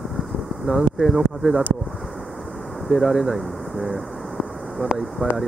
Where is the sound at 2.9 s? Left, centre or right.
Centre.